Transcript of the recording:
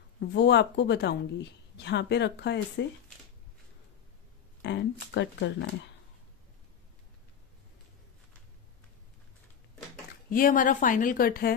वो आपको बताऊंगी। यहाँ पे रखा ऐसे एंड कट करना है। ये हमारा फाइनल कट है।